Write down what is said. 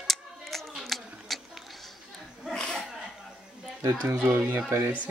Já tem uns ovinhos aparecendo.